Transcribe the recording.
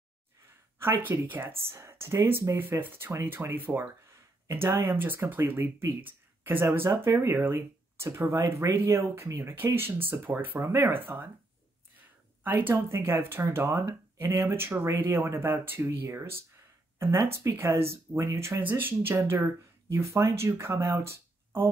Hi, kitty cats. Today is May 5th, 2024, and I am just completely beat because I was up very early to provide radio communication support for a marathon. I don't think I've turned on an amateur radio in about 2 years, and that's because when you transition gender, you find you come out